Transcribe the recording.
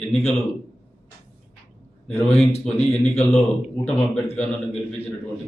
ఎన్నికలు నిర్వహించుకొని ఎన్నికల్లో కూటమి అభ్యర్థిగా నన్ను గెలిపించినటువంటి.